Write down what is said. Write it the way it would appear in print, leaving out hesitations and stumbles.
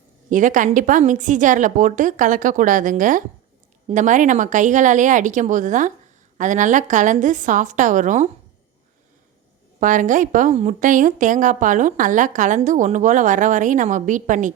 இதை கண்டிப்பாக மிக்சி ஜாரில் போட்டு கலக்கக்கூடாதுங்க. இந்த மாதிரி நம்ம கைகளாலேயே அடிக்கும்போது தான் அது நல்லா கலந்து சாஃப்டாக வரும். பாருங்கள், இப்போ முட்டையும் தேங்காய் பாலும் நல்லா கலந்து ஒன்று போல் வர்ற வரையும் நம்ம பீட் பண்ணி.